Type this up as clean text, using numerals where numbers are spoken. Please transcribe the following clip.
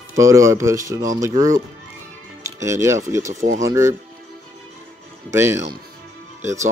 Photo I posted on the group. And yeah, if we get to 400, bam, it's